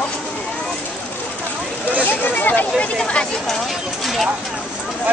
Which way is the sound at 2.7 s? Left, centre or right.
Centre.